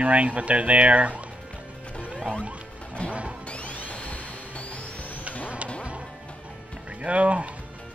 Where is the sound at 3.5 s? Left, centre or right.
Left.